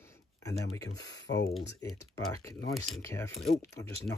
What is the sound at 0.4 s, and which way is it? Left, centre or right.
Speech, centre.